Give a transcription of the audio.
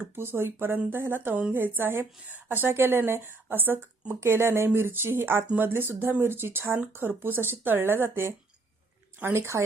खरपूस होईपर्यंत ह्याला तळून घ्यायचं आहे. असं केल्याने मिरची ही आतमधली सुद्धा मिरची छान खरपूस अशी तळल्या जाते आणि खायला.